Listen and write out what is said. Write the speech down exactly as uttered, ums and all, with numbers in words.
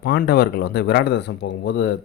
பாண்டவர்கள் வந்து விராட தேசம் போகும்போது.